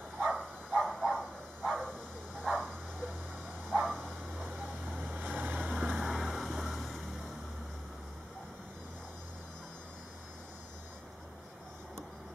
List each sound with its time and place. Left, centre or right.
0.2 s dog: centre
0.7 s bow-wow: centre
4.9 s vehicle: right
5.9 s vehicle: centre